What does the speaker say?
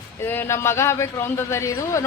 ಇದು ನಮ್ಮ ಮಗ ಆಗ್ಬೇಕು ರೌಂದ್ ಅದ ರೀ ಇದು.